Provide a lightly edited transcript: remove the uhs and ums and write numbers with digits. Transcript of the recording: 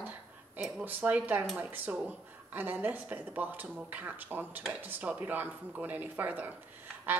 It will slide down like so, and then this bit at the bottom will catch onto it to stop your arm from going any further.